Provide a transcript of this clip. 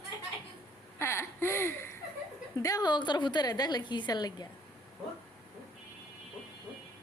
দেখো তোর ভিতরে দেখলে কি সাল লাগিয়া।